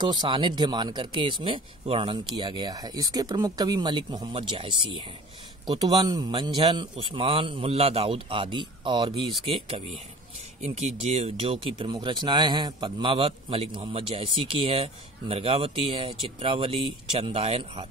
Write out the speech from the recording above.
को सानिध्य मान करके इसमें वर्णन किया गया है। इसके प्रमुख कवि मलिक मोहम्मद जायसी हैं। कुतुबन, मंझन, उस्मान, मुल्ला दाऊद आदि और भी इसके कवि हैं। इनकी जो की प्रमुख रचनाएं हैं, पद्मावत मलिक मोहम्मद जायसी की है, मृगावती है, चित्रावली, चंदायन आदि।